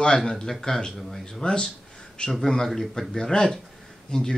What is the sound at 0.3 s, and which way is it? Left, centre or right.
Speech, centre.